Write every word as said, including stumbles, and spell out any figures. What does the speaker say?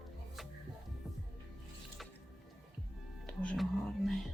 Дуже гарний.